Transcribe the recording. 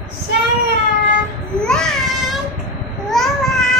Share, like, bye.